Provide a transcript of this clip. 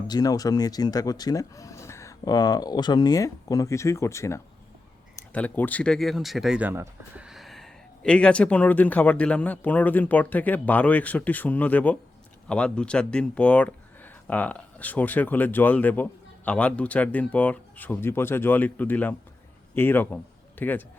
ভাবছি না, ওসব নিয়ে চিন্তা করছি না, ওসব নিয়ে কোনো কিছুই করছি না। তাহলে করছিটা কি এখন সেটাই জানার। এই গাছে 15 দিন খাবার দিলাম না, 15 দিন পর থেকে 12-61-0 দেবো। আবার 2-4 দিন পর সর্ষের খোলের জল দেব, আবার 2-4 দিন পর সবজি পচা জল একটু দিলাম, এই রকম, ঠিক আছে।